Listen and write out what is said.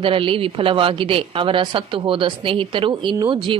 ವಿಫಲವಾಗಿದೆ. ಅವರ ಸತ್ತು ಹೋದ ಸ್ನೇಹಿತರು ಇನ್ನೂ.